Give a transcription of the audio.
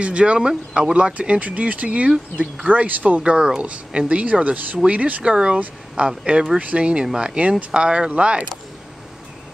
Ladies and gentlemen, I would like to introduce to you the Graceful Girls, and these are the sweetest girls I've ever seen in my entire life.